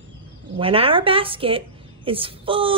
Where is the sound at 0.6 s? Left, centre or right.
Centre.